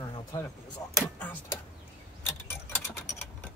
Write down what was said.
How tight up it is on master.